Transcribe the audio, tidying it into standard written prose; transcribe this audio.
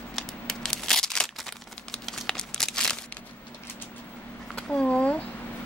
Oh.